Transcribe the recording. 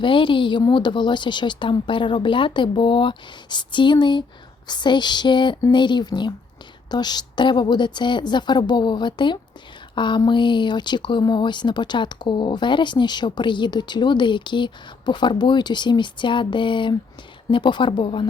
Двері, йому довелося щось там переробляти, бо стіни все ще не рівні. Тож треба буде це зафарбовувати. А ми очікуємо ось на початку вересня, що приїдуть люди, які пофарбують усі місця, де не пофарбовано.